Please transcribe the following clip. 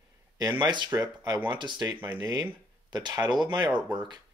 In my script, I want to state my name, the title of my artwork,